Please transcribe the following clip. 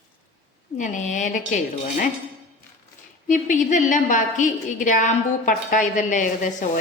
ഞാൻ ഏലക്ക ഇടുവാണേ. ഇനിയിപ്പോൾ ഇതെല്ലാം ബാക്കി ഈ ഗ്രാമ്പൂ, പട്ട ഇതെല്ലാം ഏകദേശം.